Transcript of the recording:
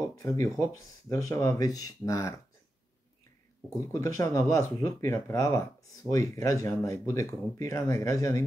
Tvrdio Hobbes, država, već narod. Ukoliko državna vlast uzurpira prava svojih građana i bude korumpirana, građani.